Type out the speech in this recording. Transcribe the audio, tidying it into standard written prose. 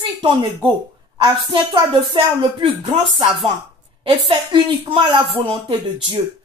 Fuis ton ego. Abstiens-toi de faire le plus grand savant et fais uniquement la volonté de Dieu.